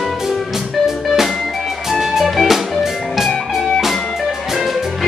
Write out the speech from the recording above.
(no speech)